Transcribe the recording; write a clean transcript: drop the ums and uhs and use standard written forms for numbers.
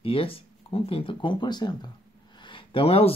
E esse com 30, com 1%. Então, é o